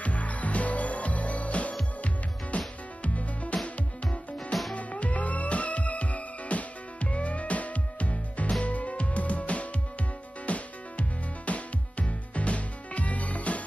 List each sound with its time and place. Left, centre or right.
0.0 s music: left